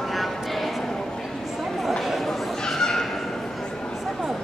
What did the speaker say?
Some of